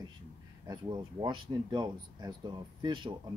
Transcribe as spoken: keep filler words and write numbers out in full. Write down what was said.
As well as Washington Dulles as the official.